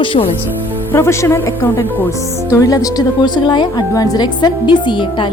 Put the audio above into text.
Sociology, professional accountant course, തൊഴിലധിഷ്ഠിത കോഴ്സുകളായ advanced Excel, DCA, Tally.